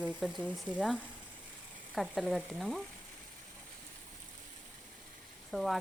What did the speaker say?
ఇక్కడ చూసిరా కట్టలు కట్టినాము. సో.